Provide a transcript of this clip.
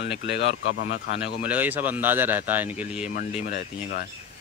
निकलेगा और कब हमें खाने को मिलेगा, ये सब अंदाज़ा रहता है इनके लिए। मंडी में रहती हैं गाय।